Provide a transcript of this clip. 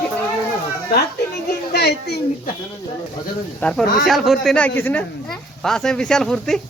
তারপর বিশাল ফুর্তি না কৃষ্ণ? ফার্স্ট বিশাল ফুর্তি।